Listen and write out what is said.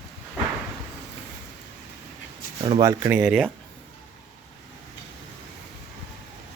ആണ് balcony area.